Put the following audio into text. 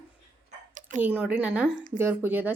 ಈಗ ನೋಡಿರಿ, ನನ್ನ ದೇವ್ರ ಪೂಜೆದ.